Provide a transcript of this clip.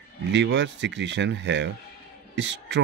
Liver secretion have strong.